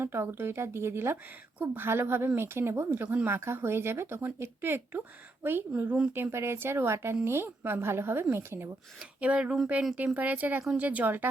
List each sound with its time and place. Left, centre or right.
0.0 s a woman's voice: right
9.2 s speech: centre